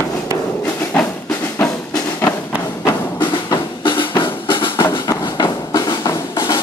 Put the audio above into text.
(no speech)